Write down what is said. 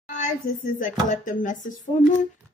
Guys, this is a collective message for my